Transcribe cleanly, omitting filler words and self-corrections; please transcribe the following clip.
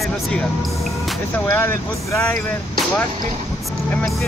Lo siga. Esa weá del bot driver o Arpin es mentira.